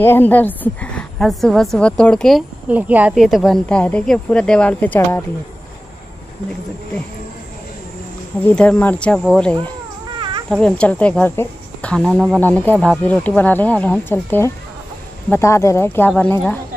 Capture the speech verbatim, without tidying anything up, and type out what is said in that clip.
ये अंदर हर सुबह सुबह तोड़ के लेके आती है तो बनता है। देखिए पूरा दीवार पे चढ़ा दी है, देख सकते हैं। अभी इधर मरचा बो रही है। तभी हम चलते हैं घर पे खाना वाना बनाने का। भाभी रोटी बना रहे हैं और हम चलते हैं, बता दे रहे हैं क्या बनेगा।